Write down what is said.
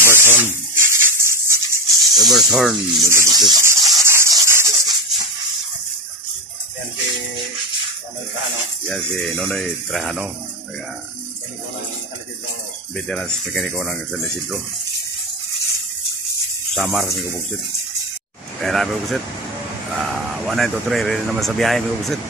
Reverse horn. Reverse horn, mga kabuksit. Yan si Nonoy Trajano. Yan si Nonoy Trajano. Kaya, veterans mekaniko ng San Isidro. Samar, mga kabuksit. Kaya na, mga kabuksit. 1923, ready naman sa biyahe, mga kabuksit.